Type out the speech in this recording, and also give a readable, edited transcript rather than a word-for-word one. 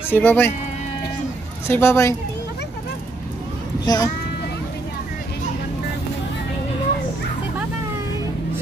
Say bye-bye. Say bye-bye. Yeah. Say bye-bye.